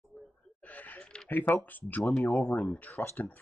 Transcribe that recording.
Hey folks, join me over in Trust and